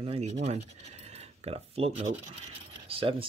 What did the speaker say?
91. Got a float note. 7.